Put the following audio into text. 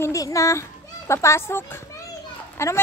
Hindi na papasok. Ano?